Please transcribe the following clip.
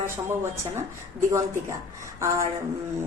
সম্ভব হচ্ছে না, দিগন্তিকা। আর।